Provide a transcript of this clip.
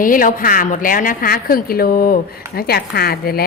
นี้เราผ่าหมดแล้วนะคะ ครึ่งกิโล หลังจากผ่าเสร็จแล้ว